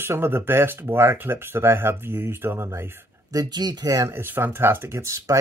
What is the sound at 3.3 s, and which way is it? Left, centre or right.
Speech, right.